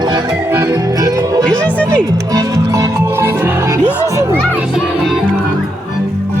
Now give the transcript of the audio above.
Біжи сюди. Біжи сюди.